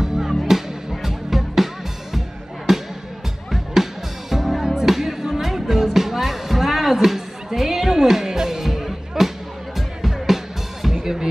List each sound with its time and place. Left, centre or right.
0.0 s music: centre